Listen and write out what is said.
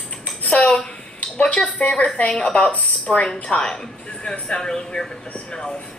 So, what's your favorite thing about springtime? This is going to sound really weird, but the smells.